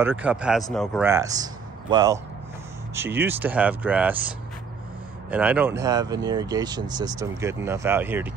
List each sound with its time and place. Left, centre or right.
0.0 s a man's voice: centre
5.3 s speech: centre